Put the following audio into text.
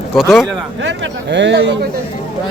কত? এই।